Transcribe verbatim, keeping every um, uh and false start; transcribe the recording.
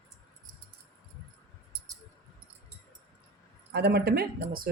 அதை மட்டுமே நம்ம.